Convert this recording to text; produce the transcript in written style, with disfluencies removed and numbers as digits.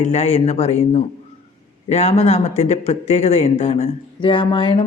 എന്ന് പറയുന്നു. രാമനാമത്തിന്റെ പ്രത്യേകത എന്താണ്? രാമായണം.